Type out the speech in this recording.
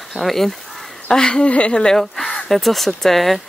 Gaan we in. Hallo. Dat was het.